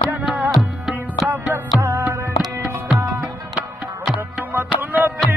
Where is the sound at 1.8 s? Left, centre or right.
Right.